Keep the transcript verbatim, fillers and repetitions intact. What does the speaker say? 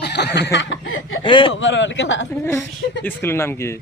Overall class. স্কুলের নাম কি?